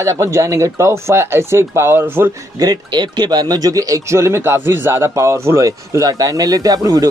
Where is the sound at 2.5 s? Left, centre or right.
Right.